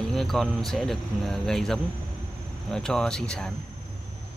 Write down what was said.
Những cái con sẽ được gầy giống cho sinh sản.